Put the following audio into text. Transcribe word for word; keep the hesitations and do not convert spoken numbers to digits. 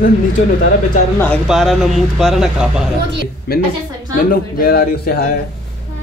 नीचे नहीं उतारा बेचारा, ना हग पा रहा, ना मुंह पा रहा, ना खा पा रहा। मैंने मैंने where are you, से हाय।